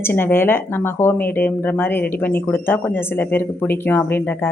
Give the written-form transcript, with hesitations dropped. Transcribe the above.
சின்ன வேலை நம்ம ஹோம்மேடுன்ற மாதிரி ரெடி பண்ணி கொடுத்தா கொஞ்சம் சில பேருக்கு பிடிக்கும் அப்படின்றக்காக.